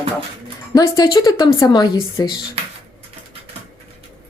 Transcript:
Настя, а чого ти там сама їсиш?